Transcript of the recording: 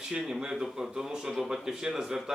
Тому що до батьківщини звертаються.